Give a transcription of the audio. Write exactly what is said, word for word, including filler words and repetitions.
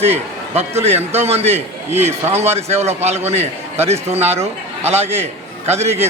భక్తులు ఎంతోమంది ఈ స్వామివారి సేవలో పాల్గొని తరిస్తున్నారు. అలాగే కదిరికి.